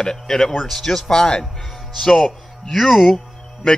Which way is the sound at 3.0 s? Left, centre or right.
Left.